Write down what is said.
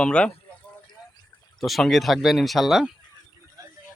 আমরা তো সঙ্গে থাকবেন ইনশাল্লাহ।